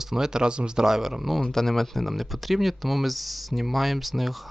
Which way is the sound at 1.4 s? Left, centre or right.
Centre.